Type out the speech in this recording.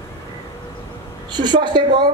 सुस्वास्थ्यको।